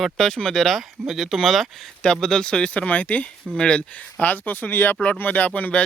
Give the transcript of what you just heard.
टचमध्ये राहा, म्हणजे तुम्हाला त्याबद्दल सविस्तर माहिती मिळेल. आजपासून या प्लॉटमध्ये आपण बॅच.